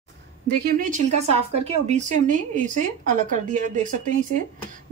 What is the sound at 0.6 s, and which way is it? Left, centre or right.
A woman's voice, right.